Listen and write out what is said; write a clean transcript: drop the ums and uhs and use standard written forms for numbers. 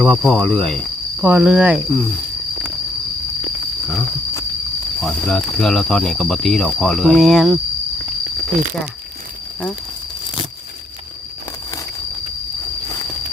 ว่าพ่อเรื่อย พอเรื่อย เอา พอละเทื่อละตอนนี้ก็บ่ตีดอกพ่อเรื่อย แมน พี่จ้ะ ฮะ